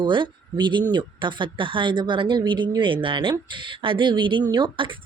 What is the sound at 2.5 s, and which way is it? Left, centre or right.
Speech, right.